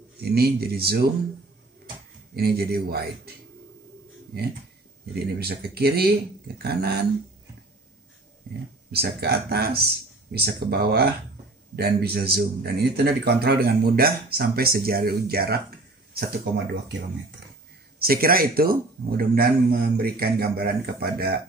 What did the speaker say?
Ini jadi zoom, ini jadi wide. Ya. Jadi ini bisa ke kiri, ke kanan, ya, bisa ke atas, bisa ke bawah, dan bisa zoom. Dan ini tentu dikontrol dengan mudah sampai sejauh jarak 1,2 km. Saya kira itu mudah-mudahan memberikan gambaran kepada